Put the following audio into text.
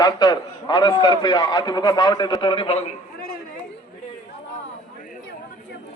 Doctor RS Karuppaiya AIADMK மாவட்ட வழங்கும்.